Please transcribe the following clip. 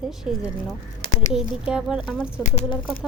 সেই জন্য। আর এইদিকে আবার আমার ছোটোবেলার কথা।